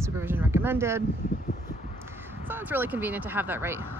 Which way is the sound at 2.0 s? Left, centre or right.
Centre.